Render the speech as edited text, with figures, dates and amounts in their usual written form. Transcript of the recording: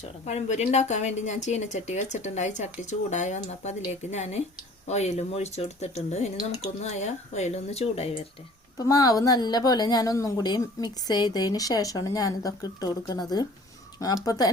പഴംപൊരി ഉണ്ടാക്കാൻ വേണ്ടി ഞാൻ ചീനച്ചട്ടി വെച്ചിട്ടുണ്ടായി. ചട്ടി ചൂടായി വന്നപ്പോൾ അതിലേക്ക് ഞാൻ ഓയിലും ഒഴിച്ചു കൊടുത്തിട്ടുണ്ട്. ഇനി നമുക്കൊന്ന് ഓയിലൊന്ന് ചൂടായി വരട്ടെ. ഇപ്പോൾ മാവ് നല്ല പോലെ ഞാനൊന്നും കൂടി മിക്സ് ചെയ്തതിന് ശേഷമാണ് ഞാനിതൊക്കെ ഇട്ട് കൊടുക്കുന്നത്. അപ്പോൾ.